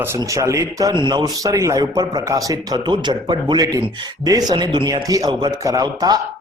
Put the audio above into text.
સંચાલિત નવસારી લાઈવ પર પ્રકાશિત થતું ઝટપટ બુલેટિન, દેશ અને દુનિયાથી અવગત કરાવતા.